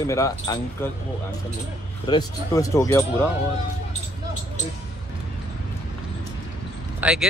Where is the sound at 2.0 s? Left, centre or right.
Centre.